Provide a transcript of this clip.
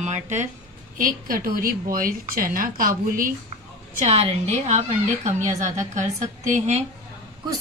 टमाटर, 1 कटोरी बॉइल्ड चना काबुली, 4 अंडे, आप अंडे कम या ज़्यादा कर सकते हैं। कुछ।